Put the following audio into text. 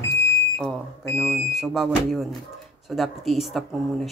Oh, ganun. So, bawal yun. So, dapat i-stop mo muna.